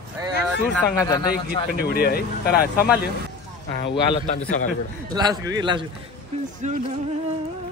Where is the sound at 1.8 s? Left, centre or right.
Left.